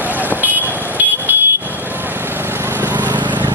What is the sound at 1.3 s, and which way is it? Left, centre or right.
Vehicle, right.